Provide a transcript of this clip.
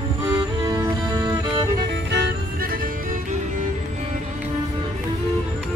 (no speech)